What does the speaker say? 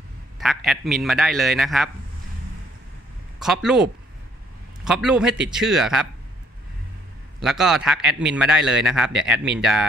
ทักแอดมินมาได้เลยนะครับ crop รูปให้ติดชื่อครับ แล้วก็ทักแอดมินมาได้เลยนะครับ เดี๋ยวแอดมินจะ